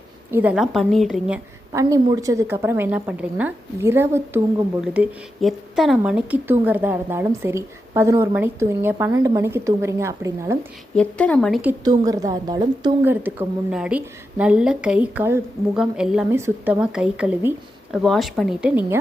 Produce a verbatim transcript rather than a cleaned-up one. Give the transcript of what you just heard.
இதெல்லாம் பண்ணிடுறீங்க. பண்ணி முடித்ததுக்கப்புறம் என்ன பண்ணுறீங்கன்னா, இரவு தூங்கும் பொழுது எத்தனை மணிக்கு தூங்குறதா இருந்தாலும் சரி, பதினோரு மணிக்கு தூங்குறீங்க, பன்னெண்டு மணிக்கு தூங்குறீங்க அப்படின்னாலும், எத்தனை மணிக்கு தூங்குறதா இருந்தாலும் தூங்குறதுக்கு முன்னாடி நல்ல கை கால் முகம் எல்லாமே சுத்தமாக கை கழுவி வாஷ் பண்ணிவிட்டு நீங்கள்.